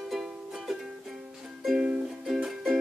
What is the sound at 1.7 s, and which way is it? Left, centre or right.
Music, right.